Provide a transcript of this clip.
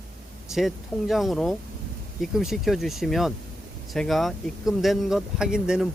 제 통장으로 입금시켜 주시면 제가 입금된 것 확인되는.